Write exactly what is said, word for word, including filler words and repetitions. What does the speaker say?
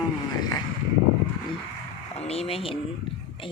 นะคะ นี่ฝั่งนี้ไม่เห็น